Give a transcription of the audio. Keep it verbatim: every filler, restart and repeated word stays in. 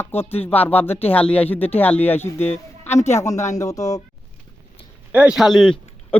করছিস বারবার যে টেহা লিয়ে আসি দে, টেহা লিয়ে আসি দে, আমি টেহা কোন দিন আইন দেবো তো? এই শালি। ওই।